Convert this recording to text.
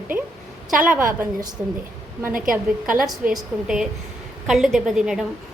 చాలా బాగా పనిచేస్తుంది. మనకి అవి కలర్స్ వేసుకుంటే కళ్ళు దెబ్బతినడం.